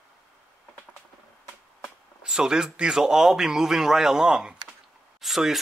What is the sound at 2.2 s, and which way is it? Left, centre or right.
Speech, centre.